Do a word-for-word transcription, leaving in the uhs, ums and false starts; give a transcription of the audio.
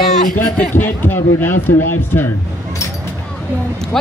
You got the kid covered. Now it's the wife's turn.